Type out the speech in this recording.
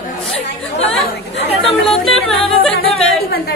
கடவுள் என்ன பேரு செஞ்சவன்?